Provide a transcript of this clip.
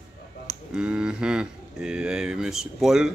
E mesye Paul.